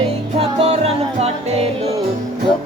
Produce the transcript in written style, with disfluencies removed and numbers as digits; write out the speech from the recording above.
দেখা পরাণ ফাটেলো।